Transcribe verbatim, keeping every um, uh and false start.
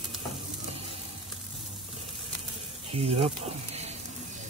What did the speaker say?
Heat it up.